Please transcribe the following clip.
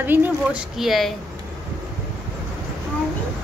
अभी ने वॉश किया है।